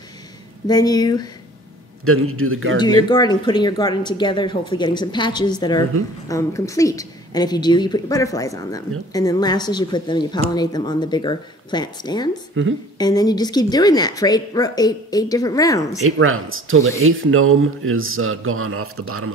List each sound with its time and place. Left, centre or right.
0.7 s speech: centre
2.0 s speech: right
3.1 s speech: centre
12.6 s a woman's voice: right
12.9 s speech: centre
16.0 s speech: right